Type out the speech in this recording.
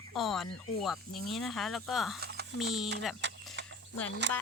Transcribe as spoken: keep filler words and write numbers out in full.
อ่อนอวบอย่างนี้นะคะ แล้วก็มีแบบ เหมือนใบ